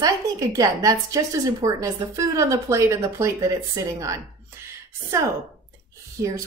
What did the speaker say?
I think, again, that's just as important as the food on the plate and the plate that it's sitting on. So here's